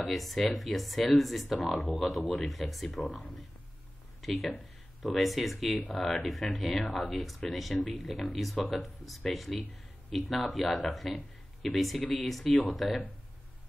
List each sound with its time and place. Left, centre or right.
0.0 s speech: centre
1.8 s speech: left
2.3 s speech: centre
4.2 s speech: centre